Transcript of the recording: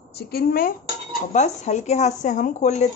Chicken में और बस हल्के हाथ से हम खोल लेते।